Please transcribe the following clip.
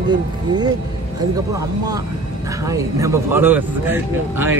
இருக்கு. அதுக்கப்புறம் அம்மா ஹாய், நம்ம ஃபாலோவர்ஸ் ஹாய்.